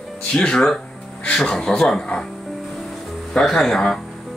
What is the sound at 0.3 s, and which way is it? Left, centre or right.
Speech, centre.